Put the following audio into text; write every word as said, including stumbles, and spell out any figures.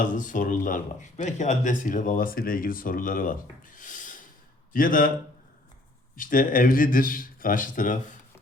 Sorunlar var. Belki annesiyle babasıyla ilgili sorunları var. Ya da işte evlidir karşı taraf.